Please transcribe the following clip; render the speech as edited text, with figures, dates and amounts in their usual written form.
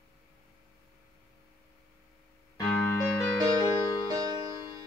(no speech)